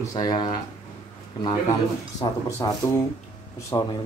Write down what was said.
Saya kenalkan satu persatu personil.